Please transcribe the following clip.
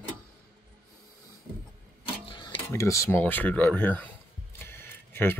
Let me get a smaller screwdriver here. You guys